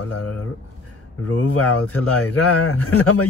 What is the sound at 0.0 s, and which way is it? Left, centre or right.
A man's voice, left.